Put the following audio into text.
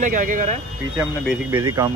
क्या क्या करा है? पीछे हमने बेसिक बेसिक काम।